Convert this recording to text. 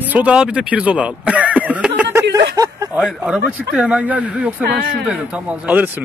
Soda al, bir de pirzola al. Hayır, araba çıktı hemen gel dedi. Yoksa ben şuradaydım, tam alacak. Alırız şimdi.